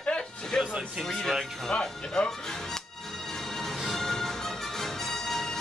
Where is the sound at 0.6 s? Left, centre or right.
Centre.